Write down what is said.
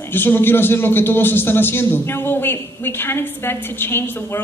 Yo solo quiero hacer lo que todos están haciendo. No, well, we can't expect to change the world.